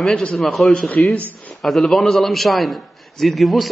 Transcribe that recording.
מענטש וואס איז מאחורי שחית, אז די לבנה זאל אים שיינען. זי האט געוואוסט.